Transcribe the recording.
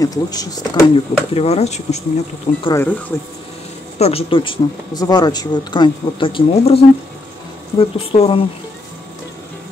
Нет, лучше с тканью буду переворачивать, потому что у меня тут он край рыхлый. Также точно заворачиваю ткань вот таким образом в эту сторону.